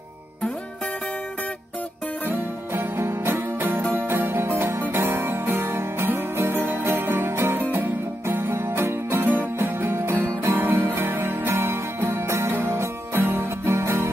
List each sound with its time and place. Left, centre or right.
2.2 s music: right